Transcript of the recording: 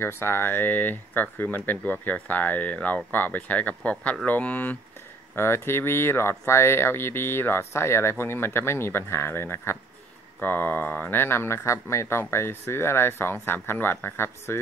เพียวไซ ก็คือมันเป็นตัวเพียวไซเราก็เอาไปใช้กับพวกพัดลม ทีวีหลอดไฟ LED หลอดไส้อะไรพวกนี้มันจะไม่มีปัญหาเลยนะครับ ก็แนะนำนะครับไม่ต้องไปซื้ออะไร 2-3 พันวัตต์นะครับซื้อ